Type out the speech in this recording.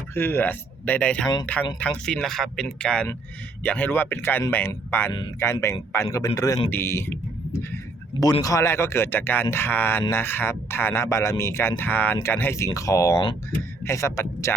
เพื่อใดๆทั้งสิ้นนะครับ เป็นการอยากให้รู้ว่าเป็นการแบ่งปัน การแบ่งปันก็เป็นเรื่องดี บุญข้อแรกก็เกิดจากการทานนะครับ ทานบารมีการทาน การให้สิ่งของ ให้ทรัพย์ปัจจัย